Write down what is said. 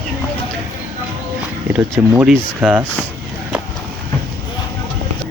এটা হচ্ছে মরিচ গাছ।